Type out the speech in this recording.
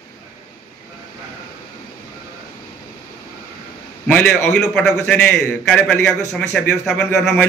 मैले अघिल्लो पटकको चाहिँ नि कार्यपालिकाको समस्या व्यवस्थापन गर्न मैले।